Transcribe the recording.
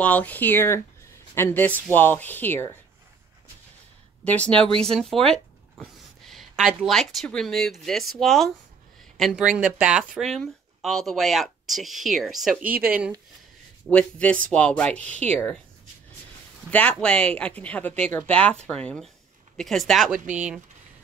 Wall here and this wall here. There's no reason for it. I'd like to remove this wall and bring the bathroom all the way out to here. So even with this wall right here, that way I can have a bigger bathroom, because that would mean